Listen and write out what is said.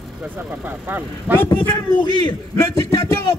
Vous pouvez mourir. Le dictateur au